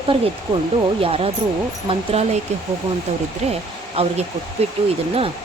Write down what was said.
ಪೇಪರ್ಗೆ ಎತ್ಕೊಂಡು ಯಾರಾದರೂ ಮಂತ್ರಾಲಯಕ್ಕೆ ಹೋಗುವಂಥವ್ರಿದ್ದರೆ ಅವ್ರಿಗೆ ಕೊಟ್ಬಿಟ್ಟು ಇದನ್ನು.